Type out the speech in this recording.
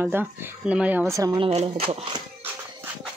தான் இந்த மாதிரி அவசரமான வேலை இருக்கும்.